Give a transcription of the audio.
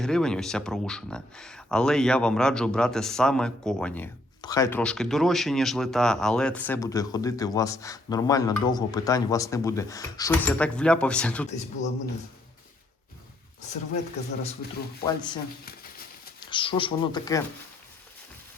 Гривень, ось ця проушина. Але я вам раджу брати саме ковані. Хай трошки дорожче, ніж лита, але це буде ходити у вас нормально, довго, питань у вас не буде. Щось я так вляпався. Тут десь була в мене серветка, зараз витру пальці. Що ж воно таке?